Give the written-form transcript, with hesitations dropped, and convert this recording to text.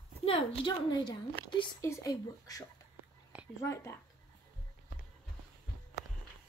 No, you don't lay down. This is a workshop. Be right back.